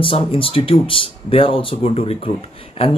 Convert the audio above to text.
Some institutes, they are also going to recruit. And